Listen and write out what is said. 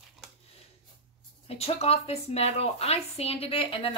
I took off this metal, I sanded it, and then